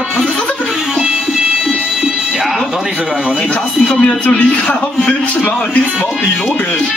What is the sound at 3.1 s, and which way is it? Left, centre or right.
Speech, centre.